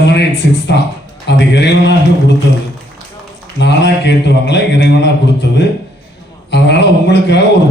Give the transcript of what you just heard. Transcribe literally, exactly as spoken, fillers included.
Seven eight six தான். அது இறைவனாக கொடுத்தது. நானாக கேட்டு வாங்கல, இறைவனாக கொடுத்தது. அதனால் உங்களுக்காக ஒரு.